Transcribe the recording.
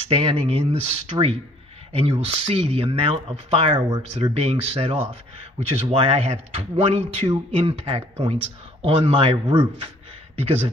Standing in the street, and you will see the amount of fireworks that are being set off, which is why I have 22 impact points on my roof, because of